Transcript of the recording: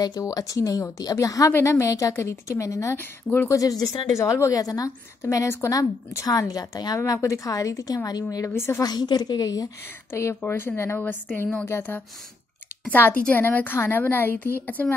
कि वो अच्छी नहीं होती। अब यहाँ पे ना मैं क्या करी थी कि मैंने ना गुड़ को जब जिस तरह डिज़ोल्व हो गया था ना, तो मैंने उसको ना छान लिया था। यहाँ पे मैं आपको दिखा रही थी कि हमारी मेड अभी सफाई करके गई है, तो ये पोर्शन है ना वो बस क्लीन हो गया था। साथ ही जो है ना मैं खाना बना रही थी। अच्छा, मैं